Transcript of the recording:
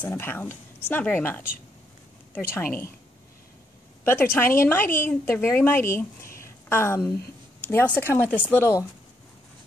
Than a pound. It's not very much. They're tiny. But they're tiny and mighty. They're very mighty. They also come with this little